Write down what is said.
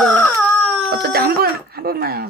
어떨 때 한 번만.